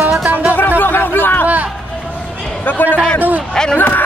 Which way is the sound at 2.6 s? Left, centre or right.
Left.